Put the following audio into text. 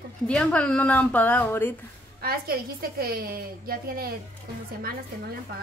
Bien, pero no la han pagado ahorita. Ah, es que dijiste que ya tiene como semanas que no le han pagado.